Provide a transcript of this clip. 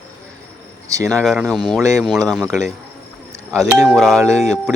சீனாக்காரனுங்க மூளையே மூளை தான் மக்களே. அதுலேயும் ஒரு ஆள் எப்படி.